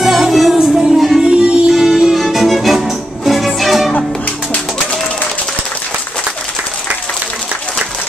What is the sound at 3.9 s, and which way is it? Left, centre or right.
Music, left.